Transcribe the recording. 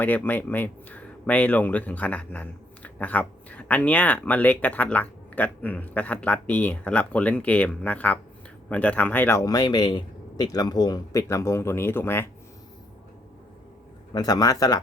ไม่ได้ไม่ลงลึกถึงขนาดนั้นนะครับ อันเนี้ยมันเล็กกระทัดรัดกระทัดรัดดีสำหรับคนเล่นเกมนะครับ มันจะทำให้เราไม่ไปติดลำโพง ปิดลำโพงตัวนี้ถูกไหม มันสามารถสลับ